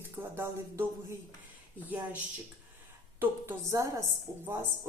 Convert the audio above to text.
Відкладали в довгий ящик. Тобто зараз у вас